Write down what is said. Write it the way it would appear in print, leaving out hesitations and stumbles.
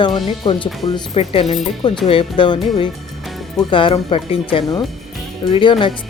కొంచెం పులుసు పెట్టానండి, కొంచెం వేపుదామని ఉప్పు కారం పట్టించాను. వీడియో నచ్చితే.